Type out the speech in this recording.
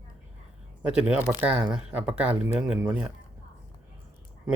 น่าจะเนื้ออัปปาก้านะอัปปาก้าหรือเนื้อเงินวะเนี่ย